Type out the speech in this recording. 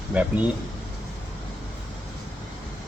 แบบนี้